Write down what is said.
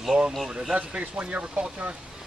Lower them over there. That's the biggest one you ever caught, John?